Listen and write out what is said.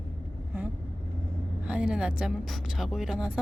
응? 한이는 낮잠을 푹 자고 일어나서.